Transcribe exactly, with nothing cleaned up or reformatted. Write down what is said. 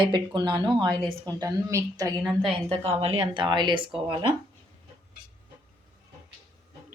పెట్టుకున్నాను, ఆయిల్ వేసుకుంటాను. మీకు తగినంత ఎంత కావాలి అంత ఆయిల్ వేసుకోవాలా.